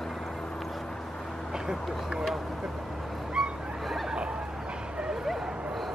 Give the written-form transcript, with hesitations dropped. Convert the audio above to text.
(no speech)